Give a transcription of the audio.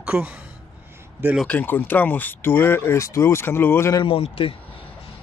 De lo que encontramos, estuve buscando los huevos en el monte.